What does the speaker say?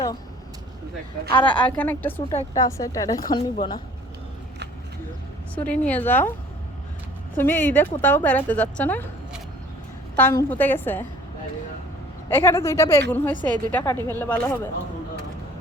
আর এখানে একটা ছোট একটা আছে, এটা এখন নিব না। ছুরি নিয়ে যাও। তুমি ঈদে কোথাও বেড়াতে যাচ্ছ না? তামিম কোথায় গেছে? এখানে দুইটা বেগুন হয়েছে, এই দুইটা কাটি ফেললে ভালো হবে।